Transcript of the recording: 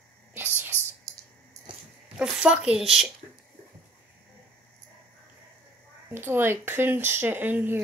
Yes, yes. Oh, fucking shit. It's like pinched it in here.